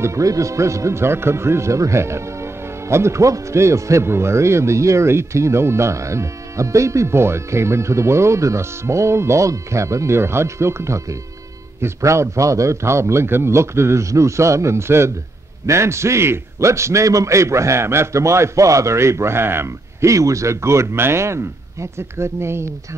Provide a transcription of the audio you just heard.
The greatest presidents our country's ever had. On the 12th day of February in the year 1809, a baby boy came into the world in a small log cabin near Hodgeville, Kentucky. His proud father, Tom Lincoln, looked at his new son and said, Nancy, let's name him Abraham after my father, Abraham. He was a good man. That's a good name, Tom.